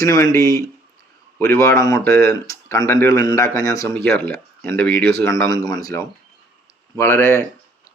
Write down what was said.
വേണ്ടി ഒരുപാട് അങ്ങോട്ട് കണ്ടൻറ്റുകൾ ഉണ്ടാക്കാൻ ഞാൻ ശ്രമിക്കാറില്ല. എന്റെ വീഡിയോസ് കണ്ടാൽ നിങ്ങൾക്ക് മനസ്സിലാവും. വളരെ.